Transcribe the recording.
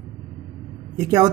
ये क्या होता?